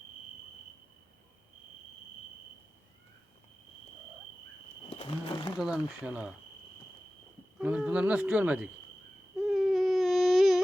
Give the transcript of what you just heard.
Buradalarmış ya la. Ya biz bunları nasıl görmedik?